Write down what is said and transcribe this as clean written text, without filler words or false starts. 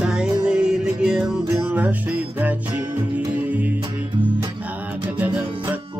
Тайны и легенды нашей дачи. А когда